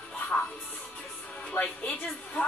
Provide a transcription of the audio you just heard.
Pops. Like, it just pops.